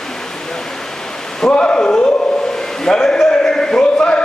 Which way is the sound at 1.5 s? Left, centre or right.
Left.